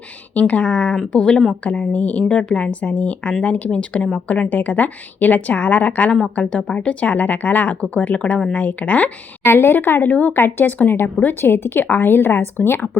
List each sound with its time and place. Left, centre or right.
0.3 s speech: left
1.1 s speech: centre
1.6 s a woman's voice: left
6.3 s a woman's voice: left
9.4 s speech: left
10.3 s speech: left